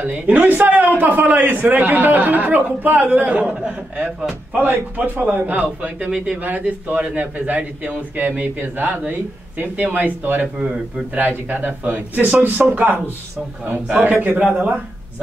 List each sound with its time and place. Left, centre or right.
0.0 s a man's voice: right
14.4 s speech: centre